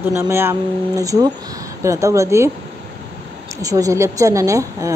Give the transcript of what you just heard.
ꯑꯗꯨꯅ ꯃꯌꯥꯝꯅꯁꯨ ꯀꯩꯅꯣ ꯇꯧꯔꯗꯤ ꯏꯁꯣꯔꯁꯦ ꯂꯦꯞꯆꯅꯅꯦ꯫